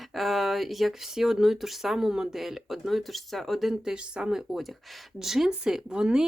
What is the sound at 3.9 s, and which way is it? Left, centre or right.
Speech, centre.